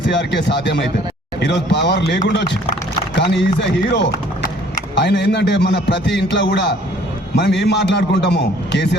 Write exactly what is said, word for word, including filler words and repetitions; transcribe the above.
కేసీఆర్కే సాధ్యమైతే. ఈరోజు పవర్ లేకుండా, కానీ is a hero. ఆయన ఏంటంటే మన ప్రతి ఇంట్లో కూడా మనం ఏం మాట్లాడుకుంటామో కేసీఆర్.